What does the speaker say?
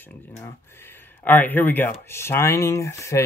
You know. All right, here we go. Shining Fates.